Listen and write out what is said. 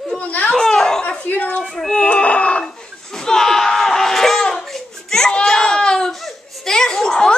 We will now start our funeral for Bob. Stand up! Stand up!